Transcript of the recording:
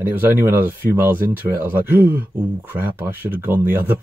And it was only when I was a few miles into it, I was like, oh crap, I should have gone the other